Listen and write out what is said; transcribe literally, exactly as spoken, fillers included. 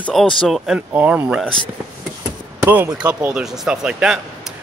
It's also an armrest. Boom, with cup holders and stuff like that.